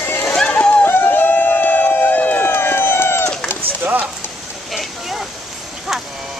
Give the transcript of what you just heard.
Good stuff. Good stuff.